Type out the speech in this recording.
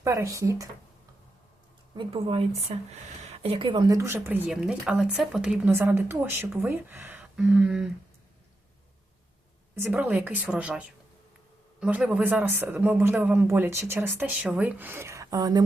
Перехід відбувається, який вам не дуже приємний, але це потрібно заради того, щоб ви зібрали якийсь урожай. Можливо, ви зараз, можливо, вам боляче через те, що ви не